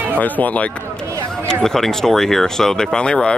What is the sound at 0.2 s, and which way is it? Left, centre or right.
Speech, left.